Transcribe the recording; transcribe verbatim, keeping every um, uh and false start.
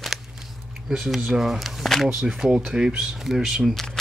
This is uh, mostly full tapes. There's some.